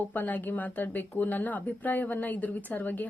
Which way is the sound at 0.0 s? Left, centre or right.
Left.